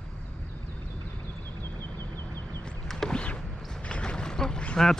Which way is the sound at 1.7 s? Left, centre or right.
Left.